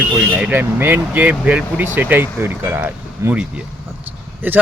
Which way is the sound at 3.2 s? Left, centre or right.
Right.